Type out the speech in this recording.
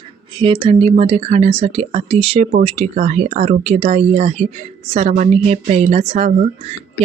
हे थंडीमध्ये खाण्यासाठी अतिशय पौष्टिक आहे, आरोग्यदायी आहे. सर्वांनी हे प्यायलाच हवं.